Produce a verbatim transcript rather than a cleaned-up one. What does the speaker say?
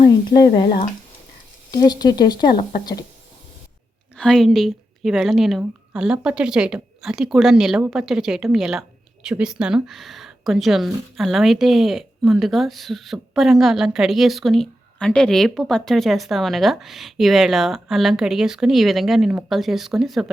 మా ఇంట్లో ఈవేళ టేస్టీ టేస్టీ అల్లం పచ్చడి. హాయ్ అండి, ఈవేళ నేను అల్లం పచ్చడి చేయటం, అది కూడా నిలవ పచ్చడి చేయటం ఎలా చూపిస్తున్నాను. కొంచెం అల్లం అయితే ముందుగా శుభ్రంగా అల్లం కడిగేసుకుని, అంటే రేపు పచ్చడి చేస్తామనగా ఈవేళ అల్లం కడిగేసుకుని ఈ విధంగా నేను ముక్కలు చేసుకుని శుభ్రంగా.